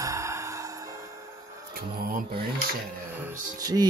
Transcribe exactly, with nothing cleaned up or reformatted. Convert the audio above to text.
Come on, Burning Shadows. Gee.